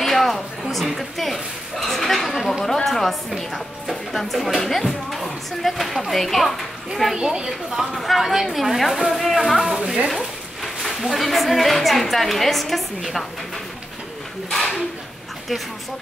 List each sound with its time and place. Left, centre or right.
0.0 s a sound: centre
0.9 s a woman's voice: centre
2.3 s chatter: centre
2.6 s speech: centre
7.2 s a woman's voice: centre
7.4 s speech: centre
10.0 s a sound: centre
11.1 s speech: centre
14.5 s a sound: centre